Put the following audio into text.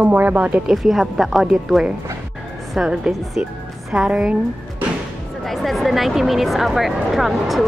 More about it if you have the audio tour. So this is it, Saturn. So guys, that's the 90 minutes of our tram tour.